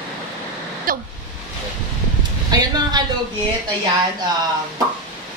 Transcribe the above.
Go! Ayan mga kalugit, ayan.